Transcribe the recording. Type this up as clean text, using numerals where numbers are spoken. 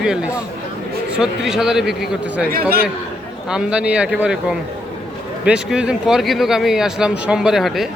42, 36 হাজারে বিক্রি করতে চাই, তবে আমদানি একেবারে কম। বেশ কিছুদিন পর কিন্তু আমি আসলাম সোমবারে হাটে।